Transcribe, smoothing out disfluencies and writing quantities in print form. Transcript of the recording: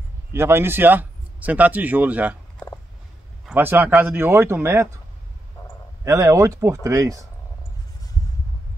E já vai iniciar sentar tijolo já. Vai ser uma casa de 8 metros. Ela é 8 por 3.